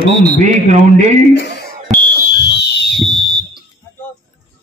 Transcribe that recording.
B கிரவுண்டில்.